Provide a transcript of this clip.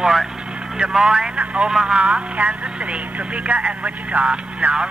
For Des Moines, Omaha, Kansas City, Topeka, and Wichita now.